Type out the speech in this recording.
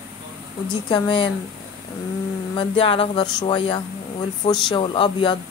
ودي كمان مدية على الأخضر شوية، والفوشيا والأبيض.